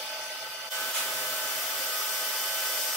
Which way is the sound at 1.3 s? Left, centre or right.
Centre.